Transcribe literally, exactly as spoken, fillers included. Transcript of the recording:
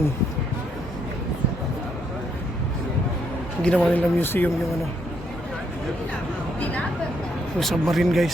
Ginawa nila museum yung ano, yung submarine, guys.